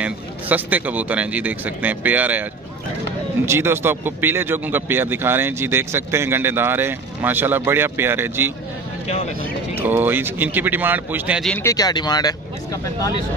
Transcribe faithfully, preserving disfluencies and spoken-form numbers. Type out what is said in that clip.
सस्ते कबूतर हैं जी, देख सकते हैं, पेयर है आज जी। दोस्तों आपको पीले जोगों का पेयर दिखा रहे हैं जी, देख सकते हैं गंडेदार है माशाल्लाह, बढ़िया पेयर है जी। तो इस, इनकी भी डिमांड पूछते हैं जी, इनकी क्या डिमांड है? इसका पैंतालीस।